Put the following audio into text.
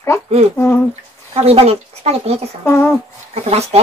그래? 응. 그리고 이번에 스파게티 해줬어. 그것도 맛있대.